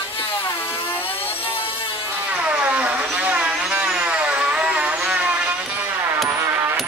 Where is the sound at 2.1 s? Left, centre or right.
Centre.